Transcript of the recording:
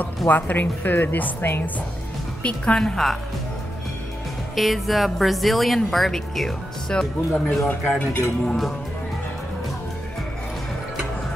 Watering food, these things. Picanha is a Brazilian barbecue. So Segunda melhor carne do mundo.